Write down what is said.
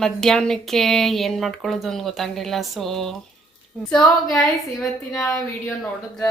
ಮಧ್ಯಾಹ್ನಕ್ಕೆ ಏನು ಮಾಡ್ಕೊಳ್ಳೋದು ಅಂತ ಗೊತ್ತಾಗಲಿಲ್ಲ. ಸೊ ಗೈಸ್, ಇವತ್ತಿನ ವಿಡಿಯೋ ನೋಡಿದ್ರ.